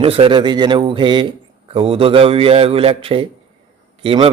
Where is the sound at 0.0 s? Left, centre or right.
Right.